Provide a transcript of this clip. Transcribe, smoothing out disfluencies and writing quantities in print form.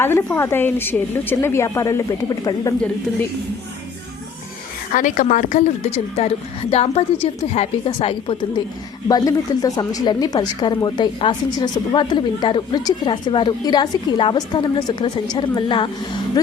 అదనపు ఆదాయాన్ని షేర్లు, చిన్న వ్యాపారాల్లో పెట్టుబడి పెట్టడం జరుగుతుంది. అనేక మార్గాల్లో వృద్ధి చెందుతారు. దాంపత్య జీవితం హ్యాపీగా సాగిపోతుంది. బంధుమిత్రులతో సమస్యలన్నీ పరిష్కారం అవుతాయి. ఆశించిన శుభవార్తలు వింటారు. వృశ్చిక రాశివారు. ఈ రాశికి లాభస్థానంలో శుక్ర సంచారం వలన.